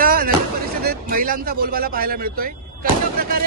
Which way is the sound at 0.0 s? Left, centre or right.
Right.